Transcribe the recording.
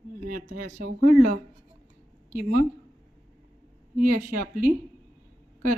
आणि आता हे असं उघडलं की मग ही अशी आपली.